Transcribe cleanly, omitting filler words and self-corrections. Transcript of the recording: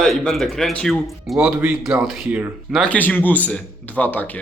I będę kręcił. What we got here? No jakieś imbusy. Dwa takie.